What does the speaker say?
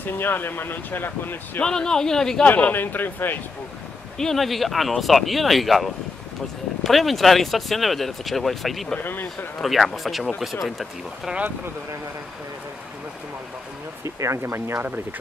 Segnale, ma non c'è la connessione. No, no, no, io navigavo. Io non entro in Facebook. Io navigavo. Ah, non lo so, io navigavo. Proviamo a entrare in stazione e vedere se c'è il wifi libero. Proviamo, facciamo questo tentativo. Tra l'altro dovrei andare anche un attimo al bagno. Sì, e anche mangiare perché c'ho